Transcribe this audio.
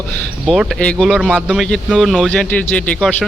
Boat, এগুলোর মাধ্যমে কিন্তু নৌযানটির যে ডেকোরেশন।